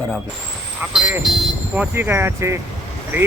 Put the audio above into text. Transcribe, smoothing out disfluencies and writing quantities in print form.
આપણે પહોંચી ગયા છે.